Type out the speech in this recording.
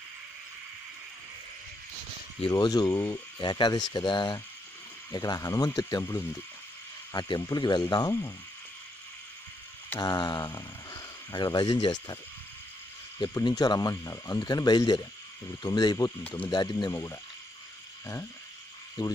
ఈరోజు ఏకాదశి కదా, ఇక్కడ హనుమంతు టెంపుల్ ఉంది. ఆ టెంపుల్కి వెళ్దాం. అక్కడ భజన చేస్తారు. ఎప్పటి నుంచో రమ్మంటున్నారు, అందుకని బయలుదేరాను. ఇప్పుడు 9 అయిపోతుంది, 9 దాటిందేమో కూడా. ఇప్పుడు.